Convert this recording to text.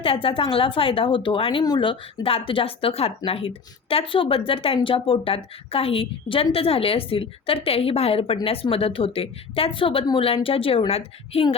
त्याचा चांगला फायदा होतो आणि मुलं दात जास्त खात नाहीत. त्याचसोबत जर त्यांच्या पोटात काही जंत झाले असतील तर तेही बाहेर पडण्यास मदत होते. त्याचसोबत मुलांच्या जेवणात हिंग.